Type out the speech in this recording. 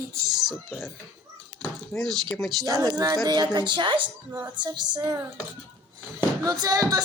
Супер. Ці книжечки ми читали, Я не знаю, де яка тепер будемо. часть, але це все. Ну це то,